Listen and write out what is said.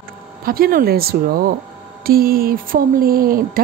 ဘာဖြစ်လို့လဲဆိုတော့ဒီ formalin ဓာ